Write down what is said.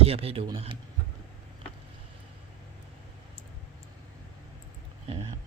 ทียบให้ดูนะครับ เห็นไหมครับ